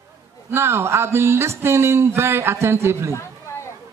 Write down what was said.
Now, I've been listening very attentively.